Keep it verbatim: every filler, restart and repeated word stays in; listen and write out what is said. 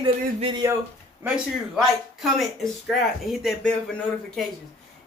End of this video, make sure you like, comment, and subscribe, and hit that bell for notifications.